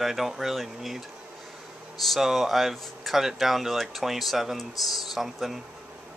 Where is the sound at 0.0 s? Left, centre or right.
Centre.